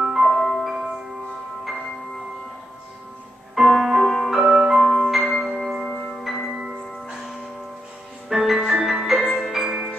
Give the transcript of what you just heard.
(no speech)